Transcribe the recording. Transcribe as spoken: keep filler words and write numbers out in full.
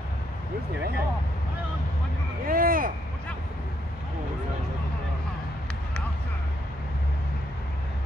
Where's the runner? Yeah!